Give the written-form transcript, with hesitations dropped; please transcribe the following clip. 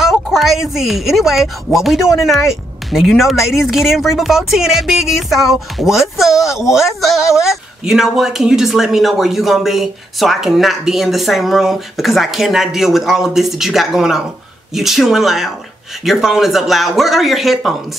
Crazy. Anyway, what we doing tonight? Now, you know ladies get in free before 10 at Biggie, so what's up? What's up? What? You know what? Can you just let me know where you gonna be so I cannot be in the same room, because I cannot deal with all of this that you got going on. You chewing loud. Your phone is up loud. Where are your headphones?